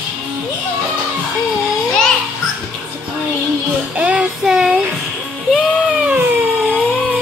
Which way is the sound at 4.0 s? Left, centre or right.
Right.